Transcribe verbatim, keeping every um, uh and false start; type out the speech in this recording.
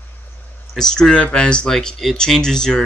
It's screwed up as like it changes your